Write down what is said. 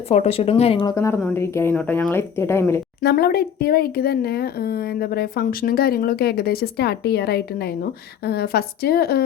ഫോട്ടോഷൂട്ടും കാര്യങ്ങളൊക്കെ നടന്നുകൊണ്ടിരിക്കുകയായിരുന്നു കേട്ടോ ഞങ്ങൾ എത്തിയ ടൈമിൽ. നമ്മളവിടെ എത്തിയ വഴിക്ക് തന്നെ എന്താ പറയുക, ഫംഗ്ഷനും കാര്യങ്ങളൊക്കെ ഏകദേശം സ്റ്റാർട്ട് ചെയ്യാറായിട്ടുണ്ടായിരുന്നു. ഫസ്റ്റ്.